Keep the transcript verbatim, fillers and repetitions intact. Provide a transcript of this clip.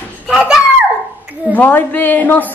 Vay be, nasıl?